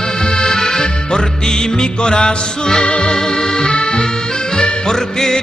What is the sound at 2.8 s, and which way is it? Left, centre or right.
Music, left.